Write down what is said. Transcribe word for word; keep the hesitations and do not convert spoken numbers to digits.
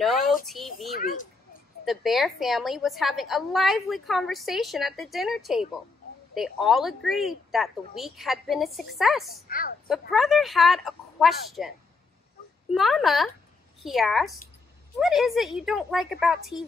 No T V Week. The Bear family was having a lively conversation at the dinner table. They all agreed that the week had been a success. But Brother had a question. "Mama," he asked, "what is it you don't like about T